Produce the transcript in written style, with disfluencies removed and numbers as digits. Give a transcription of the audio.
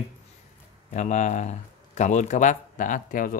Em cảm ơn các bác đã theo dõi.